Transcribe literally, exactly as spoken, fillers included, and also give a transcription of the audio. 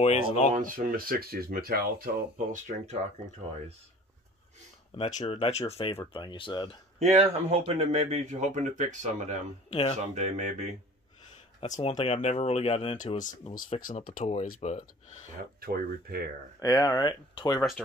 And all All the ones from the sixties, Mattel pull string talking toys. And that's your that's your favorite thing, you said. Yeah, I'm hoping to maybe hoping to fix some of them. Yeah. Someday maybe. That's the one thing I've never really gotten into was was fixing up the toys, but yep, toy repair. Yeah, all right. Toy restoration.